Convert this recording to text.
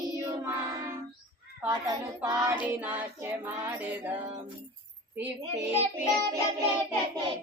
పాటలు పాడి నాట్యమాడెదాం. పిప్పి పిప్పి.